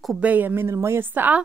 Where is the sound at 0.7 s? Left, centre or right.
Right.